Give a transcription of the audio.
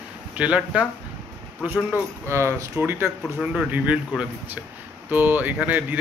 ট্রেলারটা প্রচণ্ড স্টোরিটা প্রচণ্ড রিভিল্ড করে দিচ্ছে। তো এখানে।